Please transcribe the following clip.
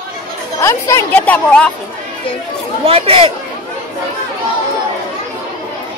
I'm starting to get that more often. Wipe it!